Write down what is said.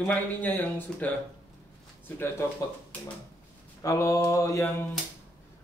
Cuma ininya yang sudah copot cuma. Kalau yang